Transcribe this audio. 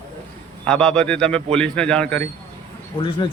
આ બાબતે તમે પોલીસને જાણ કરી? પોલીસને.